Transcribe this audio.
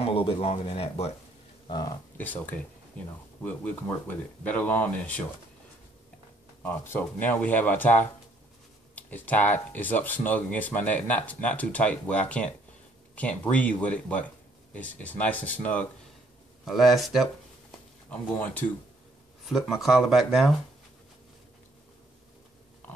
A little bit longer than that, but it's okay. You know, we can work with it. Better long than short. So now we have our tie. It's tied. It's up snug against my neck. Not too tight where I can't breathe with it, but it's nice and snug. My last step, I'm going to flip my collar back down.